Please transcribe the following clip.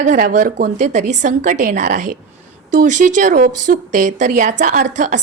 घरावर कोणते तरी संकट येणार आहे. तुळशीचे रोप सुकते तर याचा अर्थ असा.